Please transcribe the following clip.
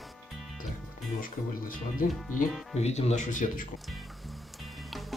Так, вот немножко вылилось воды, и видим нашу сеточку.